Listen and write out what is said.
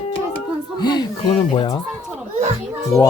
이케아에서 판 선반인데 그거는 뭐야? 책상처럼 우와.